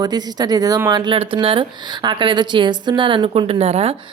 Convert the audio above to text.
జ్యోతి sister ఏదేదో మాట్లాడుతున్నారు, అక్కడ ఏదో చేస్తున్నారు అనుకుంటున్నారా?